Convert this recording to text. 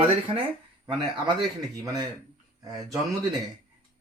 আমাদের এখানে কি মানে জন্মদিনে।